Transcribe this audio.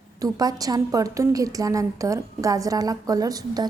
तुपात छान परतून घेतल्यानंतर गाजराला कलरसुद्धा.